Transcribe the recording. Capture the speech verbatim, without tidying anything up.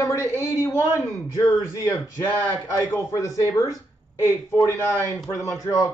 Number to eighty-one, jersey of Jack Eichel for the Sabres. eight forty-nine for the Montreal.